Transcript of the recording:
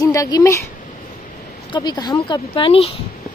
जिंदगी में कभी घाम कभी पानी।